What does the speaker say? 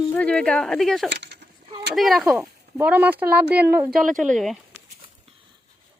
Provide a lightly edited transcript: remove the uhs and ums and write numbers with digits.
হয়ে যাবে গা। এদিকে এসো, ওদিকে রাখো। বড় মাছটা লাফ দিয়ে জলে চলে যাবে।